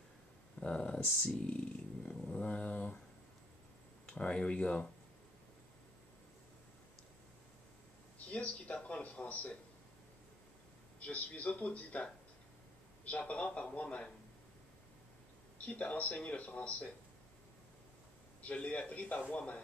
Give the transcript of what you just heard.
Let's see. Well, all right, here we go. Qui est-ce qui t'apprend le français? Je suis autodidacte. J'apprends par moi-même. Qui t'a enseigné le français? Je l'ai appris par moi-même.